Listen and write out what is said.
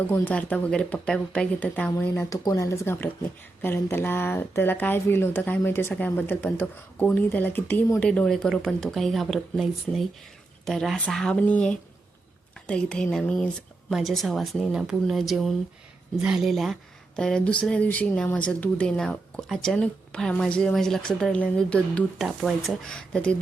गोंजारतं वगैरे, पप्प्या पप्प्या घेतं. त्यामुळे ना तो कोणालाच घाबरत नाही, कारण त्याला त्याला काय फील होतं काय माहिती सगळ्यांबद्दल, पण तो कोणी त्याला कितीही मोठे डोळे करो पण तो काही घाबरत नाहीच नाही. तर असा हा नाही आहे. तर इथे ना मी माझ्या सवासणी ना पूर्ण जेवण झालेल्या. तर दुसऱ्या दिवशी ना माझं दूध आहे ना अचानक माझ्या लक्षात राहिलं नाही दूध तापवायचं, तर ते.